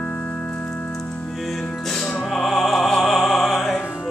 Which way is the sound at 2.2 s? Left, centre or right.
Centre.